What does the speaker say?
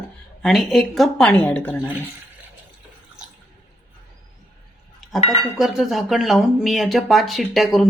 आणि 1 कप पाणी ॲड करणार आहे. आता कुकरचं झाकण लावून मी याच्या 5 शिट्ट्या करून.